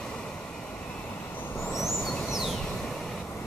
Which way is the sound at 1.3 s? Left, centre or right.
Left.